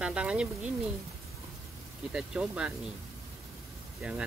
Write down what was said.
Tantangannya begini. Kita coba nih. Jangan.